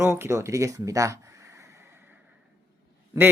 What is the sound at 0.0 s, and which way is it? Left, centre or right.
Speech, right.